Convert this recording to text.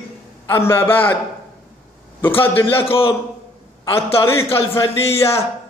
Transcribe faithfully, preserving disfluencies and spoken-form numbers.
أما بعد، نقدم لكم الطريقة الفنية.